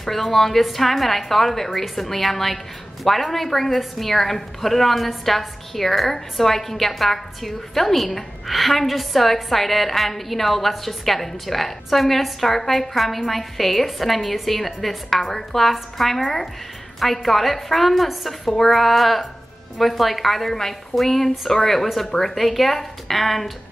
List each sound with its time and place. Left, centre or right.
0.0 s a woman's voice: centre